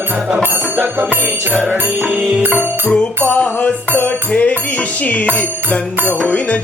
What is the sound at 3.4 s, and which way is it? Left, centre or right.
Music, left.